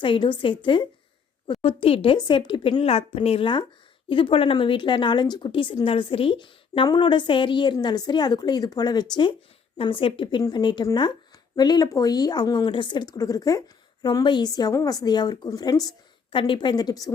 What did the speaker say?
சைடும் சேர்த்து குத்திட்டு safety pin lock பண்ணிடலாம். இது போல் நம்ம வீட்டில் 4-5 குட்டீஸ் இருந்தாலும் சரி, நம்மளோட சேரீயே இருந்தாலும் சரி, அதுக்குள்ளே இது போல் வச்சு நம்ம சேஃப்டி பின் பண்ணிட்டோம்னா வெளியில் போய் அவங்கவுங்க ட்ரெஸ் எடுத்து கொடுக்குறதுக்கு ரொம்ப ஈஸியாகவும் வசதியாகவும் இருக்கும் ஃப்ரெண்ட்ஸ். கண்டிப்பாக இந்த டிப்ஸ்.